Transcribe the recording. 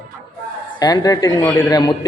Hand writing ನೋಡಿದರೆ ಮುತ್ತಿನ.